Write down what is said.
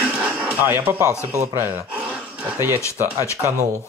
А, я попал, все было правильно. Это я что-то очканул.